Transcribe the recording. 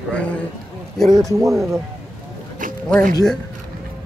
You got a T1 in there though. Ramjet.